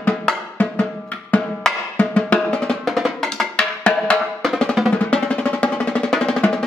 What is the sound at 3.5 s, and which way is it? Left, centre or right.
Music, centre.